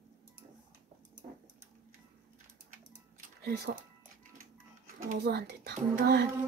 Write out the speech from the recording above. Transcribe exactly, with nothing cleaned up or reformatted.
그래서 너들한테 당당하게.